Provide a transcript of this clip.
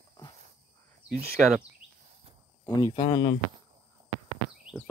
You just gotta, when you find them,